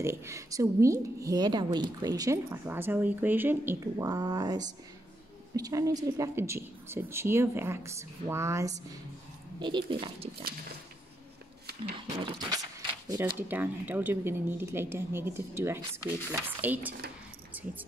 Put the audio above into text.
There. So we had our equation. What was our equation? It was, which one is it? The g. So g of x was, where did we write it down? Oh, here it is. We wrote it down. I told you we're going to need it later. Negative 2x squared plus 8. So it's